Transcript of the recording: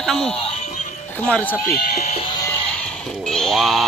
Kamu kemari sapi. Wow.